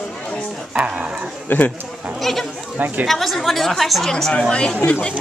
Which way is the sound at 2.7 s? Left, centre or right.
Right.